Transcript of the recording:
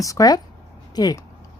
Square A.